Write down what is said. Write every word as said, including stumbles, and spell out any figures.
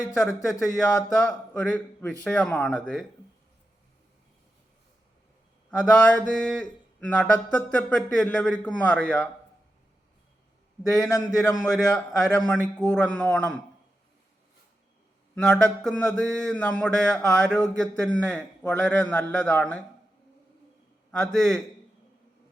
ചർച്ച ചെയ്യാത്ത ഒരു വിഷയമാണത്. അതായത് നടത്തത്തെപ്പറ്റി എല്ലാവർക്കും അറിയാം. ദൈനംദിനം ഒരു അരമണിക്കൂർ എന്നോണം നടക്കുന്നത് നമ്മുടെ ആരോഗ്യത്തിന് വളരെ നല്ലതാണ്. അത്.